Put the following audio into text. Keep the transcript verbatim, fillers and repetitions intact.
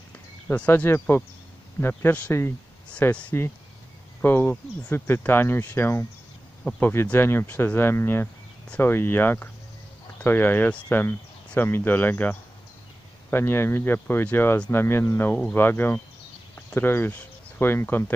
W zasadzie po, na pierwszej sesji, po wypytaniu się, opowiedzeniu przeze mnie co i jak, kto ja jestem, co mi dolega, pani Emilia powiedziała znamienną uwagę, którą już w swoim kontekście.